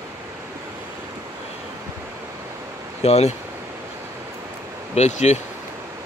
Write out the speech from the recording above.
Yani belki.